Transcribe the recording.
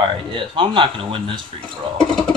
Alright, yeah, so I'm not going to win this free-for-all.